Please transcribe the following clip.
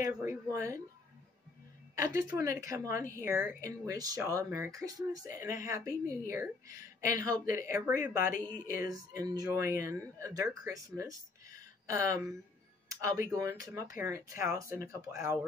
Everyone. I just wanted to come on here and wish y'all a Merry Christmas and a Happy New Year, and hope that everybody is enjoying their Christmas. I'll be going to my parents' house in a couple hours.